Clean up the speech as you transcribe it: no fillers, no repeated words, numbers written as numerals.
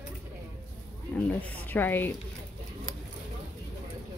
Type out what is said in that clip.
And the stripe.